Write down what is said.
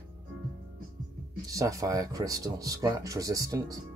Sapphire crystal, scratch resistant.